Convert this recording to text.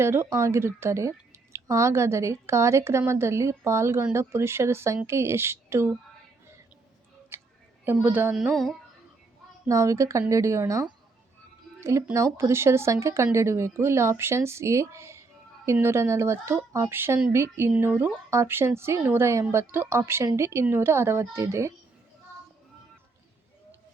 ಆಗಿರುತ್ತಾರೆ. ಹಾಗಾದರೆ ಕಾರ್ಯಕ್ರಮದಲ್ಲಿ ಪಾಲ್ಗೊಂಡ ಪುರುಷರ ಸಂಖ್ಯೆ ಎಷ್ಟು ಎಂಬುದನ್ನು ನಾವೀಗ ಕಂಡುಹಿಡಿಯೋಣ. ಇಲ್ಲಿ ನಾವು ಪುರುಷರ ಸಂಖ್ಯೆ ಕಂಡುಹಿಡಬೇಕು. ಇಲ್ಲಿ options A 240, option B 200, option C 180, option D 260 ಇದೆ.